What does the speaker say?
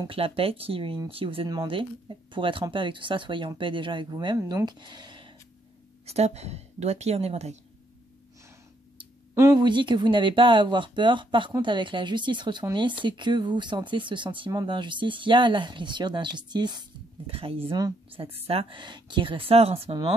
Donc la paix qui vous est demandée. Pour être en paix avec tout ça, soyez en paix déjà avec vous-même. Donc, stop, doigt de pied en éventail. On vous dit que vous n'avez pas à avoir peur. Par contre, avec la justice retournée, c'est que vous sentez ce sentiment d'injustice. Il y a la blessure d'injustice, de trahison, tout ça, qui ressort en ce moment.